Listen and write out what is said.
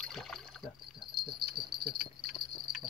Gel, gel, gel, gel, gel.